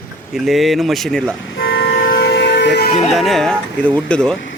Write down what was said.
ಇಲ್ಲೇನು ಮಷಿನ್ ಇಲ್ಲ, ಎತ್ತಿನಿಂದಾನೇ ಇದು ಉಡ್ಡದು.